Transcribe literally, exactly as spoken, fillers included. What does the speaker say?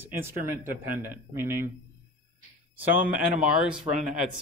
Instrument dependent, meaning some N M Rs run at